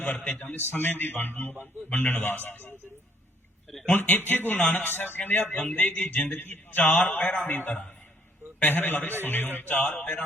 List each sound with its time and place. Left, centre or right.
0.0 s a man's voice: left
3.8 s a man's voice: left
5.5 s a man's voice: left
7.0 s speech: left
7.4 s a man's voice: left